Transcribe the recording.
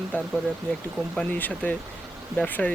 তারপরে আপনি একটি কোম্পানির সাথে ব্যবসায়।